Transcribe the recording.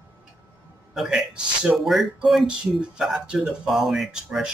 Okay, so we're going to factor the following expression.